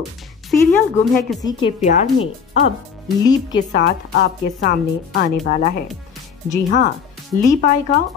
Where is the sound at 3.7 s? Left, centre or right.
Left.